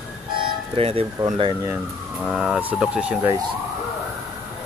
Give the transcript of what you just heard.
Try natin pa online yan. Sa Doxis yan guys.